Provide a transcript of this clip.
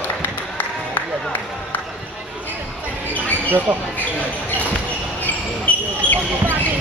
不要动。